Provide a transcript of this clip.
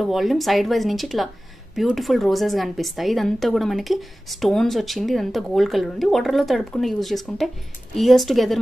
Volume side wise నుంచి ఇట్లా beautiful roses కనిపిస్తాయి. ఇదంతా కూడా మనకి స్టోన్స్ వచ్చింది, ఇదంతా గోల్డ్ కలర్ ఉంది. వాటర్లో తడుపుకుని యూజ్ చేసుకుంటే ఇయర్స్ టుగెదర్.